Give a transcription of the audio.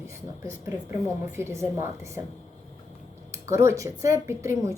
Звісно, в прямому ефірі займатися. Коротше, це підтримуючи.